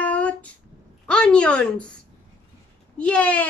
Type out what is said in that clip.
Onions. Yes.